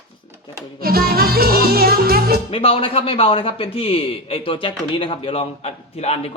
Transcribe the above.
แจ็คตัวนี้ก่อน ไม่เบานะครับไม่เบานะครับ เป็นที่ไอตัวแจ็คตัวนี้นะครับ เดี๋ยวลองทีละอันดีกว่า